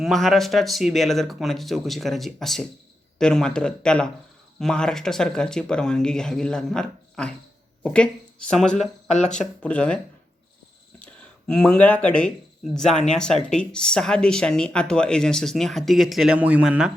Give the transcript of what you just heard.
महाराष्ट्रात सीबीआयला जर कोणाची चौकशी करायची असेल तर मात्र त्याला महाराष्ट्र सरकारची परवानगी घ्यावी लागणार आहे. ओके, समजलं? आलं लक्षात? पुढे जाऊया. मंगळाकडे जाण्यासाठी सहा देशांनी अथवा एजन्सीजनी हाती घेतलेल्या मोहिमांना.